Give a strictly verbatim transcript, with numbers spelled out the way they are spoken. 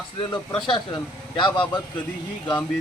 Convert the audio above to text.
असलेलं प्रशासन याबाबत कधीही गांभीर्य.